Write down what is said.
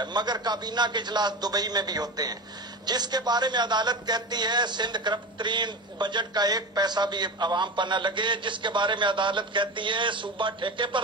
मगर काबीना के इजलास दुबई में भी होते हैं, जिसके बारे में अदालत कहती है सिंध करप्ट तरीन बजट का एक पैसा भी अवाम पर न लगे, जिसके बारे में अदालत कहती है सूबा ठेके पर।